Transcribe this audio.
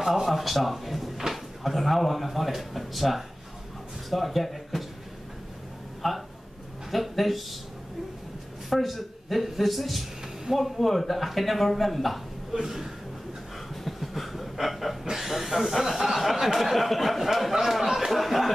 I'll start again. I don't know how long I've had it, but I started getting it because there's this one word that I can never remember.